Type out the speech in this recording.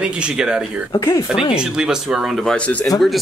Think you should get out of here. Okay, fine. I think you should leave us to our own devices, and we're just.